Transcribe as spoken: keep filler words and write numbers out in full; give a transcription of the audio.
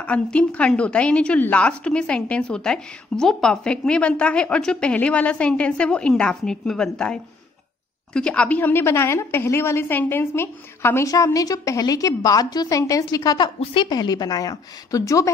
अंतिम खंड होता है, यानी जो लास्ट में सेंटेंस होता है वो परफेक्ट में बनता है और जो पहले वाला सेंटेंस है वो इंडेफिनिट में बनता है। क्योंकि अभी हमने बनाया ना पहले वाले सेंटेंस में, हमेशा हमने जो पहले के बाद जो सेंटेंस लिखा था उसे पहले बनाया, तो जो।